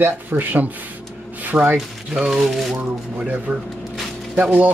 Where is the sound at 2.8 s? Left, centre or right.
Right.